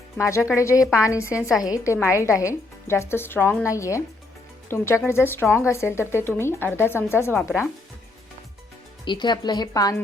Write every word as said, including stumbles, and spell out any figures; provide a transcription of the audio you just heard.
माझ्याकडे जे हे पान इसेन्स आहे ते माइल्ड आहे, जास्त स्ट्रॉंग नाही आहे. तुमच्याकडे जर स्ट्रॉंग असेल तर ते तुम्ही अर्धा चमचाच वापरा. इथे आपलं हे पान.